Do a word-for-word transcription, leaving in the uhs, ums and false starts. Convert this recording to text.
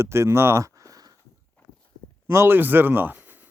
На налив зерна.